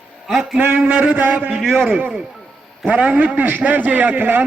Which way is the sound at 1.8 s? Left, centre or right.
Right.